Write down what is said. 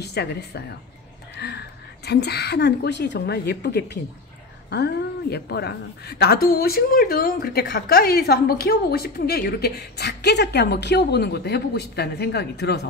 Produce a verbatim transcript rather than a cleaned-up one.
시작을 했어요. 잔잔한 꽃이 정말 예쁘게 핀. 아, 예뻐라. 나도 식물 등 그렇게 가까이서 한번 키워보고 싶은 게 이렇게 작게 작게 한번 키워보는 것도 해보고 싶다는 생각이 들어서.